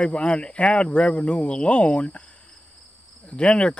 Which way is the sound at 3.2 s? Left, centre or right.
Left.